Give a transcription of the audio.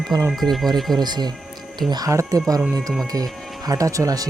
পালন করে বড় করেছে। তুমি হাঁটতে পারোনি, তোমাকে হাঁটা চলা।